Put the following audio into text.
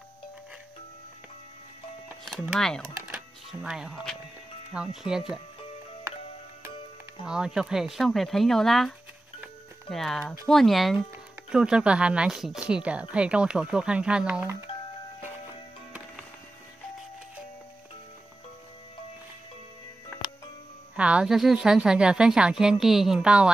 Smile，smile 好了，然后贴着，然后就可以送给朋友啦。对啊，过年做这个还蛮喜气的，可以动手做看看哦。好，这是晨晨的分享天地，请帮我。